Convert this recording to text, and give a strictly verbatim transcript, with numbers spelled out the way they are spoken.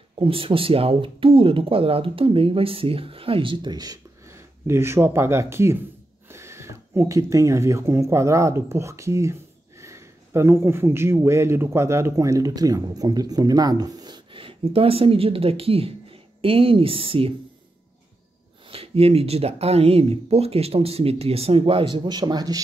Como se fosse a altura do quadrado, também vai ser raiz de três. Deixa eu apagar aqui o que tem a ver com o quadrado, porque para não confundir o L do quadrado com o L do triângulo, combinado? Então, essa medida daqui, N C, e a medida A M, por questão de simetria, são iguais, eu vou chamar de